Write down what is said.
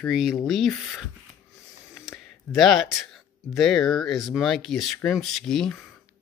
Leaf. That there is Mike Yastrzemski.